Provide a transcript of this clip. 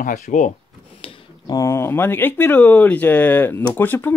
하시고, 만약 액비를 이제 넣고 싶으면.